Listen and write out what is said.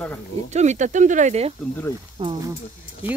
좀 이따 뜸 들어야 돼요? 뜸 들어야 돼. 이거.